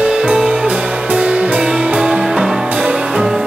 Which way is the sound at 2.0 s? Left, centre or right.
Centre.